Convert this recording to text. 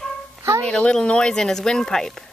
He made a little noise in his windpipe.